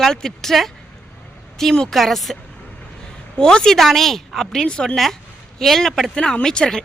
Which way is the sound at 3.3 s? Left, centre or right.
Centre.